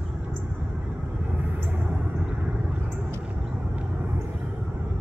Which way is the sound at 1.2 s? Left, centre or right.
Centre.